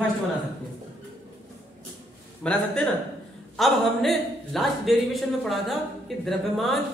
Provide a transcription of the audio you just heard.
First बना सकते हैं, बना सकते हैं ना। अब हमने लास्ट डेरिवेशन में पढ़ा था कि द्रव्यमान।